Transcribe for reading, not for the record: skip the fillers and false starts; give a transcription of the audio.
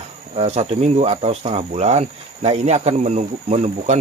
1 minggu atau setengah bulan, nah ini akan menumbuhkan.